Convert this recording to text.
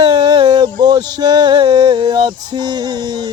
বসে আছি।